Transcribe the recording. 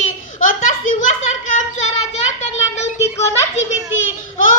होता सिंहासारखा आमचा राजा, त्यांना नव्हती कोणाची भीती. हो.